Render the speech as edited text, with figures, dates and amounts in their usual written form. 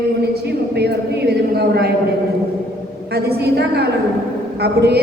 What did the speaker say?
నుంచి 30 వరకు ఈ విధముగా వ్రాయబడి ఉన్నది. అది శీతాకాలము. అప్పుడు.